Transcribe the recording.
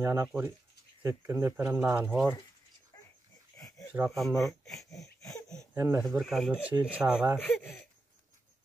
Ýanak bir sekgin depenem nanhor. Şu rakam bir hemmesi bir kanjur çil çaga.